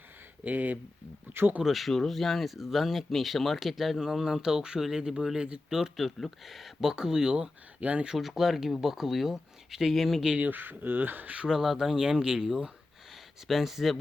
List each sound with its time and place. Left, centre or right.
0.4 s speech: right
1.3 s speech: right
1.6 s speech: centre
4.4 s speech: centre
6.9 s speech: centre
7.8 s speech: right
8.2 s speech: centre
10.4 s speech: right
11.6 s speech: centre
13.5 s speech: centre